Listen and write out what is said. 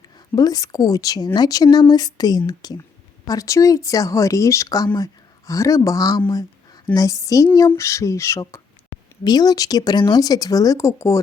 блискучі, наче намистинки. Харчується горішками, грибами, насінням шишок. Білочки приносять велику користь.